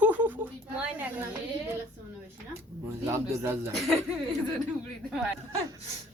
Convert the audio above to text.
Abdur Razzak.